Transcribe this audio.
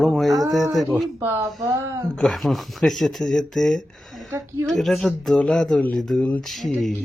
গরম হয়ে যেতে যেতে, আরে বাবা, গরম হয়ে যেতে যেতে এটা কি এটা একটা দোলা দোলি দুলছি।